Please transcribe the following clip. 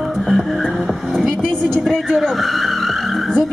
2003 року.